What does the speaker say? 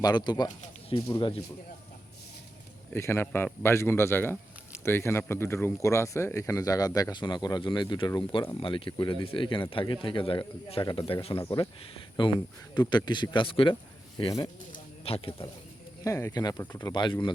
বারোতোপা, শ্রীপুর, গাজীপুর। এখানে আপনার 22 গুন্ডা জায়গা। তো এখানে আপনার দুটো রুম করা আছে। এখানে জায়গা দেখাশোনা করার জন্য এই দুটো রুম করা মালিককে করে দিছে। এখানে থাকে, থেকে জায়গাটা দেখাশোনা করে এবং টুকটাক কৃষি কাজ করে এখানে থাকে তারা। হ্যাঁ, এখানে আপনার টোটাল 22 গুণা।